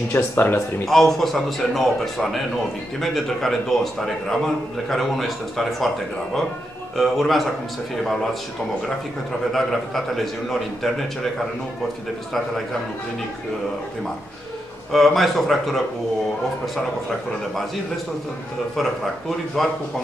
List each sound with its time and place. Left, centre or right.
0.1 s speech: left
0.8 s a man's voice: centre
7.0 s a man's voice: centre
9.5 s a man's voice: centre
14.9 s a man's voice: centre
18.8 s a man's voice: centre